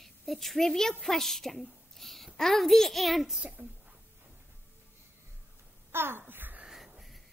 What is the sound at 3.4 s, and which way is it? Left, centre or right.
Speech, right.